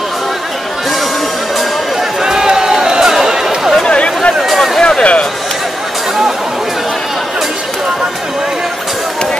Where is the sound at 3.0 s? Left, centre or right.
Centre.